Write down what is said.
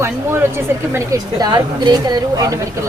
One more వచ్చేసరికి మనకి dark grey colour and మనకి.